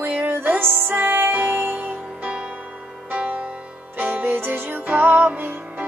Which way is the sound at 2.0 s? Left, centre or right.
Right.